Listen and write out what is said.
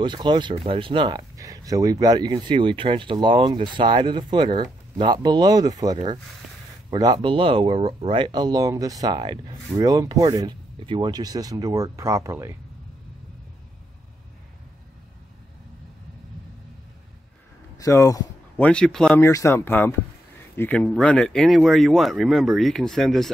Was closer, but it's not. So we've got, you can see we trenched along the side of the footer, not below the footer. We're not below, we're right along the side. Real important if you want your system to work properly. So once you plumb your sump pump, you can run it anywhere you want. Remember, you can send this